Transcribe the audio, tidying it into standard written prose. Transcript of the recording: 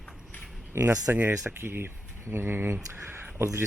Na scenie jest taki o